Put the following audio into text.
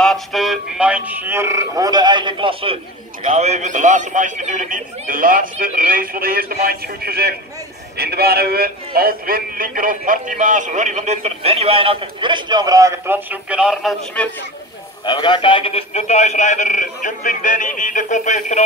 Laatste manche hier voor de eigen klasse. Dan gaan we even, de laatste manche natuurlijk niet. De laatste race voor de eerste manche, goed gezegd. In de baan hebben we Altwin Linkerhof, Martie Maas, Ronnie van Dinter, Danny Wijnakker, Christian Vragen, Twan Soek en Arnold Smit. En we gaan kijken, het is de thuisrijder Jumping Danny die de kop heeft genomen.